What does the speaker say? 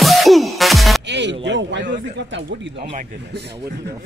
Hey, yo, why does he got that Woody though? Oh my goodness. Yeah, Woody though.